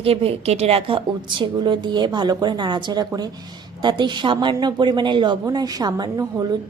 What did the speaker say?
কেটে রাখা উচ্ছেগুলো দিয়ে ভালো করে নাড়াচাড়া করে তাতে সামান্য পরিমাণে লবণ আর সামান্য হলুদ।